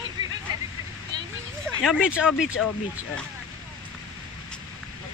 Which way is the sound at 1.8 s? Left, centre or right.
Centre.